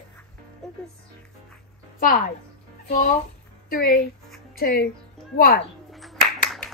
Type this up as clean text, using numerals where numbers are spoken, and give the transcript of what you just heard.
It was 5, 4, 3, 2, 1.